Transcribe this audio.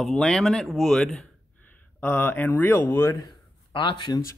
Of laminate wood and real wood options.